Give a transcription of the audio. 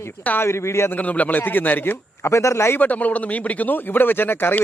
ആ ഒരു വീഡിയോ നിങ്ങളുടെ മുമ്പിൽ നമ്മൾ എത്തിക്കുന്നതായിരിക്കും. അപ്പോൾ എന്തായാലും ലൈവായിട്ട് നമ്മൾ ഇവിടെ നിന്ന് മീൻ പിടിക്കുന്നു. ഇവിടെ വെച്ച് തന്നെ കറി.